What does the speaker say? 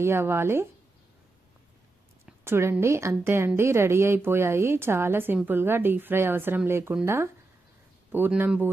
అవ్వాలి. చూడండి, అంతే అండి, రెడీ అయిపోయాయి. చాలా సింపుల్గా డీప్ ఫ్రై అవసరం లేకుండా పూర్ణం.